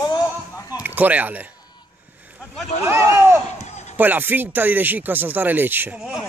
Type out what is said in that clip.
Coreale. Poi la finta di De Cicco a saltare Lecce.